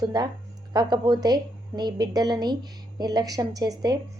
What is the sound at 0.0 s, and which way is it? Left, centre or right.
A woman's voice, centre.